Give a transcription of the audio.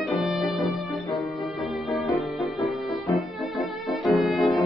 (no speech)